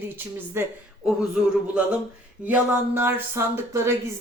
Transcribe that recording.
İçimizde o huzuru bulalım. Yalanlar sandıklara gizli.